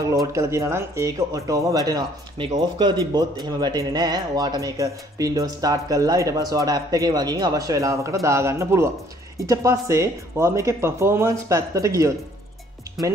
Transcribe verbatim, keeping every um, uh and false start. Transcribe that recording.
Load කරලා තියෙනවා නම් ඒක ඔටෝම වැටෙනවා. මේක ඕෆ් කරලා තිබ්බොත් එහෙම වැටෙන්නේ නෑ. ඔයාට මේක Windows start කරලා ඊට පස්සේ ඔයාට ඇප් එකේ වගේම අවශ්‍ය වෙලාවකට දාගන්න පුළුවන්. ඊට පස්සේ ඔයා මේකේ performance පැත්තට ගියොත්.